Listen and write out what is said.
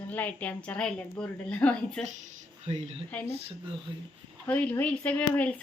लाईटी आमच्या राहिल्यात बोर्ड लावायचं. होईल. हाय ना? सगळं होईल. होईल होईल, सगळं होईल.